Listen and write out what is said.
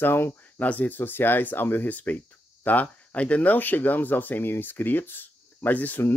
Nas redes sociais ao meu respeito, tá? Ainda não chegamos aos 100 mil inscritos, mas isso